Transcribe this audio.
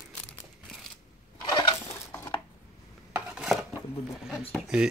Et